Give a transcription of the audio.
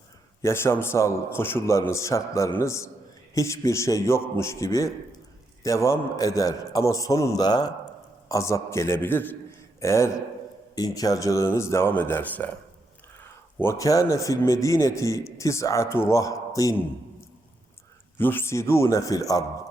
Yaşamsal koşullarınız, şartlarınız hiçbir şey yokmuş gibi devam eder. Ama sonunda azap gelebilir eğer inkarcılığınız devam ederse. وَكَانَ فِي الْمَد۪ينَةِ تِسْعَةُ رَهْطٍ يُفْسِدُونَ فِي الْأَرْضِ.